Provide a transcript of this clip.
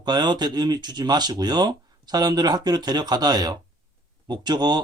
볼까요? that 의미 주지 마시고요. 사람들을 학교로 데려가다예요. 목적어.